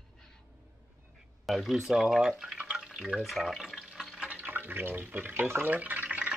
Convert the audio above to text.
All right, grease all hot. Yeah, it's hot. We're gonna put the fish in there.